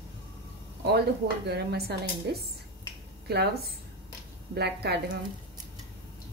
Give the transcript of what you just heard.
All the whole garam masala in this, cloves, black cardamom.